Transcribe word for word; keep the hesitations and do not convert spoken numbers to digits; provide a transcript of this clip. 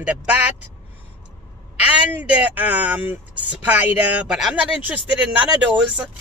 The bat and the um, spider, but I'm not interested in none of those.